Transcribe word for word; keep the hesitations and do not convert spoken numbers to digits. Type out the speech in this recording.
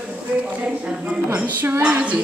I'm sure it is.